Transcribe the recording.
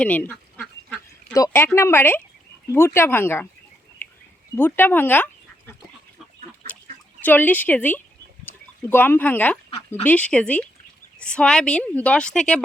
নিন। তো 1 নম্বরে ভুট্টা ভাঙ্গা, ভুট্টা ভাঙ্গা 40 কেজি, গম ভাঙ্গা 20 কেজি, সয়াবিন 10 থেকে।